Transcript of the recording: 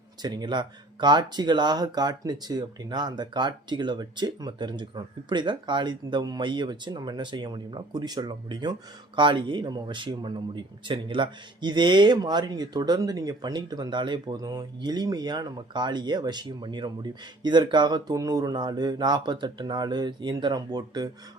சரிங்களா? காட்சிகளாக காட்டுனுச்சு அப்படின்னா அந்த காட்சிகளை வச்சு நம்ம தெரிஞ்சுக்கிறோம். இப்படி தான் காளி இந்த மையை வச்சு நம்ம என்ன செய்ய முடியும்னா குறி சொல்ல முடியும், காளியை நம்ம வசியம் பண்ண முடியும். சரிங்களா? இதே மாதிரி நீங்கள் தொடர்ந்து நீங்கள் பண்ணிக்கிட்டு வந்தாலே போதும், எளிமையாக நம்ம காளியை வசியம் பண்ணிட முடியும். இதற்காக 90 நாள் 48 நாள் எந்திரம் போட்டு